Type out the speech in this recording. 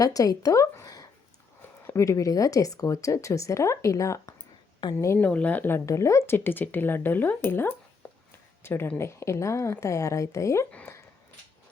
చేయితో విడివిడిగా చేసుకోవచ్చు. చూసారా, ఇలా అన్ని నూల లడ్డూలు, చిట్టి చిట్టి లడ్డూలు ఇలా చూడండి ఇలా తయారవుతాయి.